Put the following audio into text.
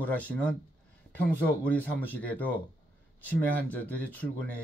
씨는 평소 우리 사무실에도 치매 환자들이 출근해.